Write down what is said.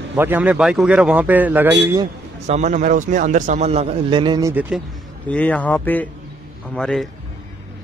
बाकी हमने बाइक वगैरह वहाँ पे लगाई हुई है, सामान हमारा उसमें अंदर सामान लेने नहीं देते। तो ये यहाँ पे हमारे।